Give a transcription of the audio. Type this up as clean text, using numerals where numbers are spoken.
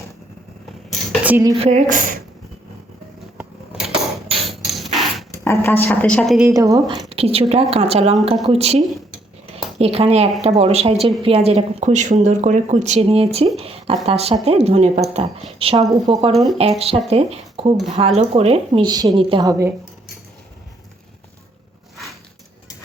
Chilli flakes, আর তার সাথে সাথে দিয়ে দেবো কিছুটা কাঁচা লঙ্কা কুচি। এখানে একটা বড় সাইজের পেঁয়াজ এরকম খুব সুন্দর করে কুচিয়ে নিয়েছি, আর তার সাথে ধনে পাতা। সব উপকরণ একসাথে খুব ভালো করে মিশিয়ে নিতে হবে।